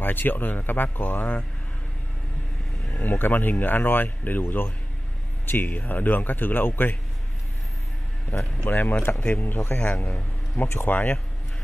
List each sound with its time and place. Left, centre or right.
0.0 s speech: left
3.0 s speech: left
8.3 s speech: left
10.6 s speech: centre
10.9 s speech: left